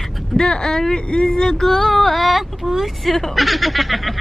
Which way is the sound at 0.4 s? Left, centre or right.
Centre.